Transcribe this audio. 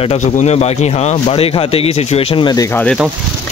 Setup सुकून में। बाकी हाँ, बड़े खाते की सिचुएशन मैं दिखा देता हूँ।